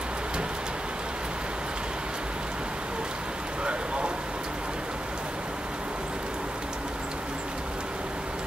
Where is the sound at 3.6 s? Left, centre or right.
Right.